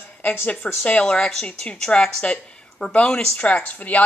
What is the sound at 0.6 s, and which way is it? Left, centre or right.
A woman's voice, left.